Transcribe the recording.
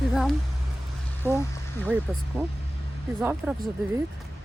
Йдемо по виписку. І завтра вже Давід.